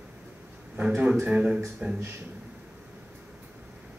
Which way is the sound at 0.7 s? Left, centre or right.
Right.